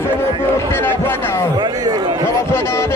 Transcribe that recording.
Omuhle laphana abafana.